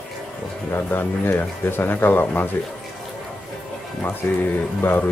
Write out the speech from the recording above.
Wah, nggak ada anunya ya. Biasanya kalau masih baru.